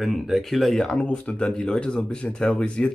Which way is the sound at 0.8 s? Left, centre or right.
Left.